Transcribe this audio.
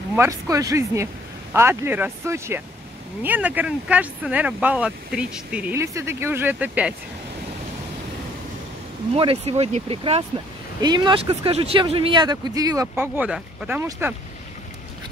В морской жизни Адлера, Сочи, мне, кажется, наверное, балла 3-4. Или все-таки уже это 5. Море сегодня прекрасно. И немножко скажу, чем же меня так удивила погода. Потому что